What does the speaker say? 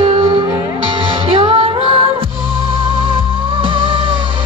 You're on.